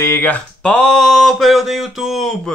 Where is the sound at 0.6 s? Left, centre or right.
Centre.